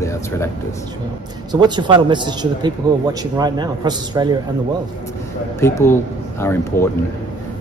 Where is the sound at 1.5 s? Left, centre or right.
Centre.